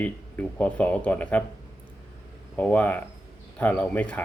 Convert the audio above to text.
ดูพศก่อนนะครับ เพราะว่าถ้าเราไม่ขาย